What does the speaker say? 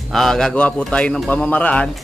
Gagawa po tayo ng pamamaraan.